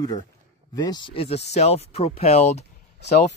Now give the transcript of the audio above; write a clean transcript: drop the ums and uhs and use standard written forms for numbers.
This is a self-propelled, self.